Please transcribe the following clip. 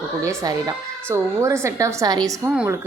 கூடிய சாரீ தான். ஸோ ஒவ்வொரு செட் ஆஃப் சாரீஸ்க்கும் உங்களுக்கு.